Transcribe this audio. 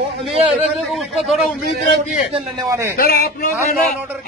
लिए उसको थोड़ा उम्मीद रहती है। लेने वाले सर, आप लोग है ना।